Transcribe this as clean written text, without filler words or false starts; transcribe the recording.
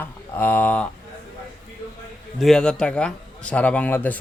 2000 টাকা, সারা বাংলাদেশ।